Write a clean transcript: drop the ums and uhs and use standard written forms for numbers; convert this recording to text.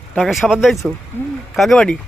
ঢাকা সাভার যাইছো? কাকে বাড়ি?